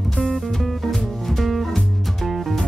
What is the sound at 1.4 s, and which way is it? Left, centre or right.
Music, centre.